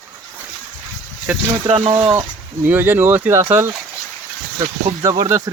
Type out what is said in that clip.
शेतकरी मित्रांनो, नियोजन व्यवस्थित असेल तर खूप जबरदस्त.